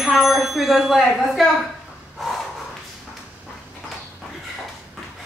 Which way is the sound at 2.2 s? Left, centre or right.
Centre.